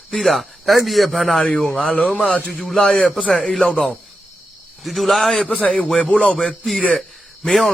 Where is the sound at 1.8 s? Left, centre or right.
Left.